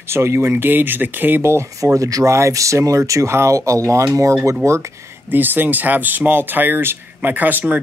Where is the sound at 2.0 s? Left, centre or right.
Right.